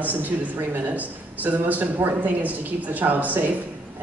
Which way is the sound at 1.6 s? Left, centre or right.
Right.